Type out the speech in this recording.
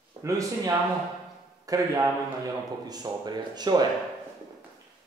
Lo insegniamo, crediamo, in maniera un po' più sobria, cioè.